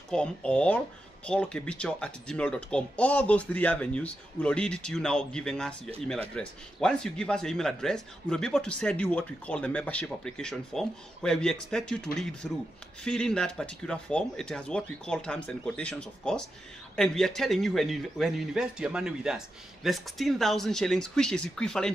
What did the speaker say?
Com or paulkibicho@gmail.com. All those three avenues will lead to you now giving us your email address. Once you give us your email address, we will be able to send you what we call the membership application form, where we expect you to read through, fill in that particular form. It has what we call terms and conditions, of course. And we are telling you when you invest your money with us, the 16,000 shillings, which is equivalent